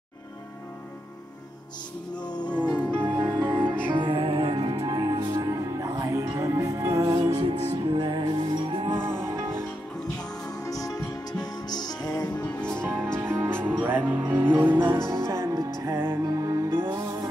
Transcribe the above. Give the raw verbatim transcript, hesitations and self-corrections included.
Slowly, gently, night unfurls its splendor. Grasp it, sense it, tremulous and tender.